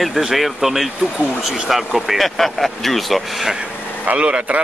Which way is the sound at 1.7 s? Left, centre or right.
Centre.